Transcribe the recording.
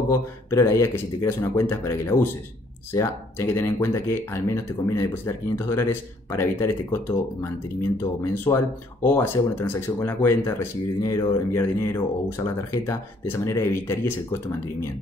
Pero la idea es que si te creas una cuenta es para que la uses. O sea, tenés que tener en cuenta que al menos te conviene depositar $500 para evitar este costo de mantenimiento mensual, o hacer una transacción con la cuenta, recibir dinero, enviar dinero o usar la tarjeta. De esa manera evitarías el costo de mantenimiento.